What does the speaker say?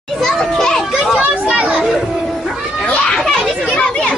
Good job, Skylar. Yeah, okay, just get up here.